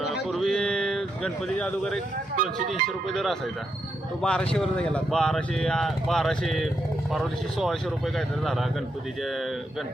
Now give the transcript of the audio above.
पूर्वी गणपतीच्या अगोदर एक 200-300 रुपये दर असायचा. तो 1200वर गेला. 1200, 1200, परवा दिवशी 1600 रुपये काहीतरी झाला गणपतीच्या.